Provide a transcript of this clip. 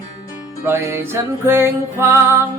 ปล่อยฉันเคว้งคว้าง